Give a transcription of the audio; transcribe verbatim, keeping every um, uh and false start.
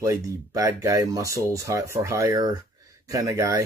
Played the bad guy muscles for hire kind of guy.